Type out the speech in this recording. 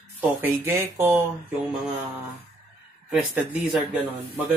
Tokay gecko, yung mga crested lizard, ganon.